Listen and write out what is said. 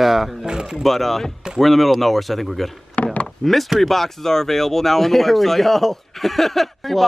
But we're in the middle of nowhere, so I think we're good. Yeah. Mystery boxes are available now on the website. Here we go.